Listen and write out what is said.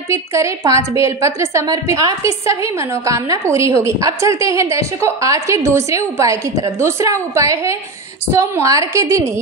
करें, 5 बेलपत्र समर्पित, आपकी सभी मनोकामना पूरी होगी। अब चलते हैं दर्शकों आज के दूसरे उपाय की तरफ। दूसरा उपाय है सोमवार के दिन।